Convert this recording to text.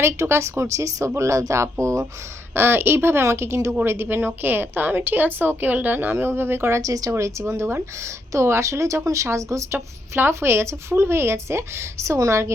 একটু কাজ করছি। সো বললাম যে আপু এইভাবে আমাকে কিন্তু করে দিবেন, ওকে? তো আমি ঠিক আছে, ওকে, ওয়েল ডান। আমি ওইভাবে করার চেষ্টা করেছি বন্ধুগণ। তো আসলে যখন সাজগোজটা ফ্লাফ হয়ে গেছে, ফুল হয়ে গেছে, সো ওনার।